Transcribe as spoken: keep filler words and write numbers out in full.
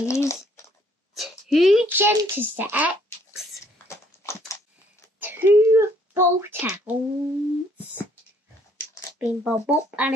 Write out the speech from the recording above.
Use two Gentasex, two Bolthounds, bing bong bop, and